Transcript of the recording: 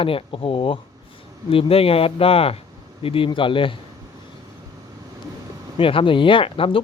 เนี่ย โอ้โห ลืมได้ไงแอดด้า redeem ก่อนเลย เนี่ยทำอย่างเงี้ยทำทุก